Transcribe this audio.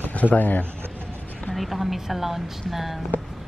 Saan tayo ngayon? Nandito kami sa lounge ng